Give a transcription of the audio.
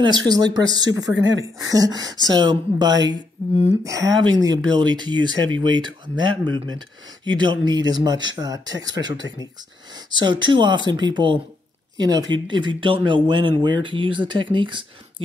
And that's because the leg press is super freaking heavy. So by having the ability to use heavy weight on that movement, you don't need as much special techniques. So too often people, you know, if you don't know when and where to use the techniques,